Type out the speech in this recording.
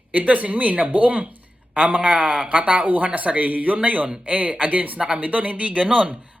It doesn't mean na buong mga katauhan na sa rehiyon na yon, eh against na kami doon. Hindi ganon.